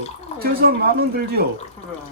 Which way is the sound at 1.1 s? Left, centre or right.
Right.